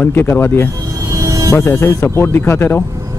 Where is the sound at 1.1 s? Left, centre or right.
Right.